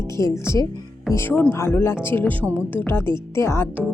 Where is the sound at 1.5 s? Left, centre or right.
Left.